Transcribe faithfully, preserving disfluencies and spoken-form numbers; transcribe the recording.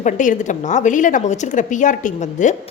பண்ணிட்டு இருந்துட்டோம்னா வெளியில் நம்ம வச்சிருக்கிற பிஆர் டீம் வந்து.